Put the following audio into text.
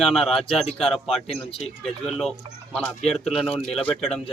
తెలంగాణ రాజ్యాధికార పార్టీ నుంచి గజ్వేల్లో మన అభ్యర్థులను నిలబెట్టడం.